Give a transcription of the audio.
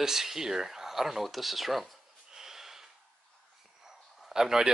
This here, I don't know what this is from. I have no idea.